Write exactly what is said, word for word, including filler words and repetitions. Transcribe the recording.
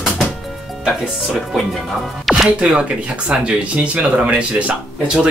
だけそれっぽいんだよな。はい、というわけでひゃくさんじゅういちにちめのドラム練習でした。いや、ちょうど